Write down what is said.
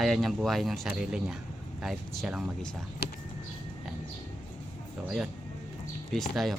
Kaya niyang buhay ng sarili niya kahit siya lang mag-isa. Yan. So ayun. Peace tayo.